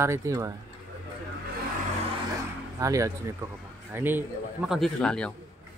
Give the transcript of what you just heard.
Charity wae. Lali ya jenenge blok apa. Nah, ini makan di lali aku.